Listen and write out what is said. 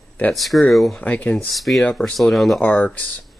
That screw, I can speed up or slow down the arcs.